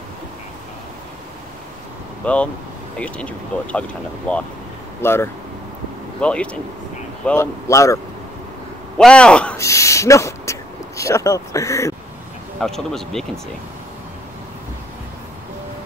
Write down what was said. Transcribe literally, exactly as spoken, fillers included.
Well, I used to interview people at Taco Time down the block. Louder. Well, I used to. In- well, L- louder. Wow! Shh, no! Shut up. I was told there was a vacancy.